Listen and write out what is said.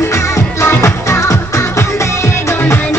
Act like a star. I can beg on my